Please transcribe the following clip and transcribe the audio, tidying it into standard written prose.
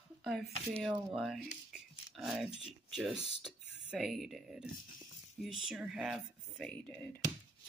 I feel like I've just faded. You sure have faded.